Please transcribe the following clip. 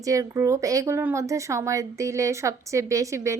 নিজের গ্রুপ, এগুলোর মধ্যে সময় দিলে সবচেয়ে বেশি।